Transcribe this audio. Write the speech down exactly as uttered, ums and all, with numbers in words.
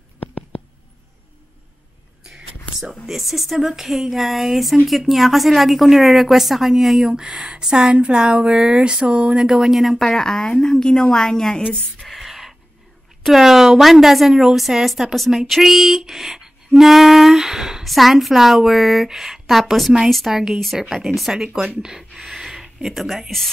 So, this is the bouquet, guys. Ang cute niya. Kasi lagi kong nire-request sa kanya yung sunflower. So, nagawa niya ng paraan. Ang ginawa niya is twelve, one dozen roses. Tapos may tree na sunflower. Tapos may stargazer pa din sa likod. Ito, guys.